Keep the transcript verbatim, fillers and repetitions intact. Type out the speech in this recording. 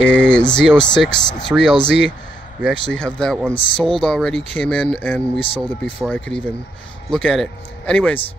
A Z oh six three L Z. We actually have that one sold already, came in and we sold it before I could even look at it. Anyways,